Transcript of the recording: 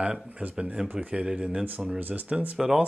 Has been implicated in insulin resistance, but also